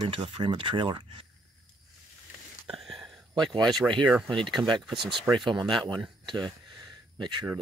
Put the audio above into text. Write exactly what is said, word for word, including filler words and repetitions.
Into the frame of the trailer. Likewise, right here, I need to come back and put some spray foam on that one to make sure.